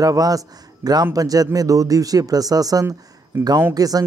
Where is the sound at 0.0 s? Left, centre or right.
Right.